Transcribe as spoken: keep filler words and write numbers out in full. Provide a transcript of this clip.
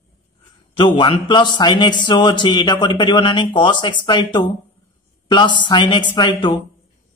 ଯୋଉ one plus sine X ଯୋଉ ଅଛି ଏଇଟା କରିପାରିବ ନା ନାହିଁ cos x by two plus sine x by two।